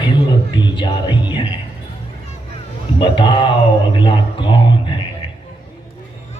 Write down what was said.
खिल्लत दी जा रही है। बताओ अगला कौन है?